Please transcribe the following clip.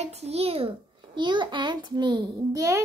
You and me. Dear.